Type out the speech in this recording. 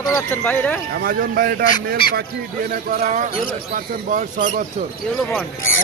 কত যাচ্ছেন ভাই এটা? অ্যামাজন ভাই, এটা মেল পাখি, ডিএনএ করা, 100%, বয়স 6 বছর। Yellow bond.